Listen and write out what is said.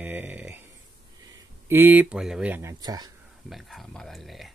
Y pues le voy a enganchar. Venga, vamos a darle.